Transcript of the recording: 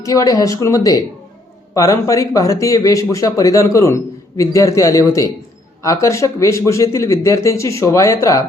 केवाडी हायस्कूलमध्ये पारंपरिक भारतीय वेशभूषा परिधान करून विद्यार्थी आले होते. आकर्षक वेशभूषेतील विद्यार्थ्यांची शोभायात्रा.